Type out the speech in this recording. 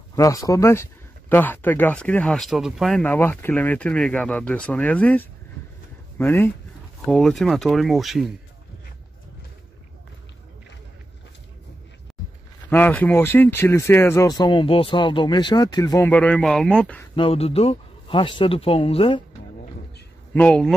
Расходаш 10 та газ киди 85-90 километр мегардад дӯстони азиз. Мани ҳолати мотори мошин. Нархи мошин 43 000 сомон бо савдо мешавад. Телефон барои маълумот 92 815 00.